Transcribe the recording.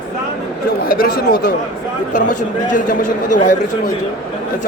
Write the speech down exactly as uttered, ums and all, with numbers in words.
जे व्हायब्रेशन होतं इतर मशीन, डिझेलच्या मशीनमध्ये व्हायब्रेशन व्हायचं. त्याच्या.